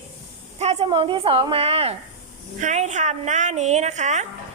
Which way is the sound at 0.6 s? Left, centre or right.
Right.